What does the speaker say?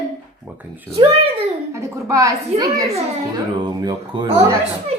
Bakın şöyle. Jordan. Hadi kurbağa size görüşürüz diyor. Kuyruğum yok, kuyruğum. Olmuş mu?